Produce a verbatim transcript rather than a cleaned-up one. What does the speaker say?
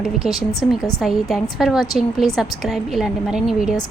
Notifications మీకు వస్తాయి. Thanks for watching. Please subscribe. ఇలాంటి మరిన్ని వీడియోస్.